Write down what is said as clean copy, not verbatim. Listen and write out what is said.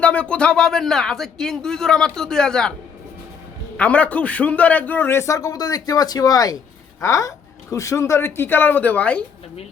দামে কোথাও পাবেন না। আছে কিং দুই জোড়া মাত্র 2000। আমরা খুব সুন্দর এক জোড়া রেসার কবুতর দেখতে পাচ্ছি ভাই। হ্যাঁ, খুব সুন্দর। কি কালার মধ্যে ভাই?